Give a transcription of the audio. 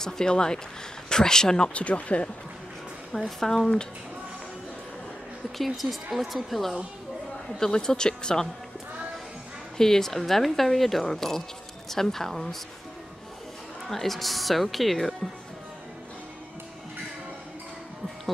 I feel like pressure not to drop it. I have found the cutest little pillow with the little chicks on. He is very, very adorable. £10. That is so cute.